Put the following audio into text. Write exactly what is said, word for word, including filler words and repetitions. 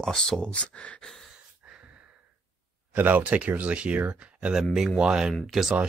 Lost Souls. And that will take care of Zahir. And then Minghua and Ghazan.